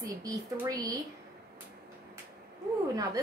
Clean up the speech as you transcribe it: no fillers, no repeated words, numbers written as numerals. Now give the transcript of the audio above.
B3. Ooh, now this.